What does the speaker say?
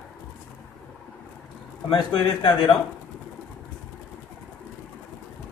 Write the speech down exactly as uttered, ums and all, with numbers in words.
अब मैं इसको इरेज कर दे रहा हूँ।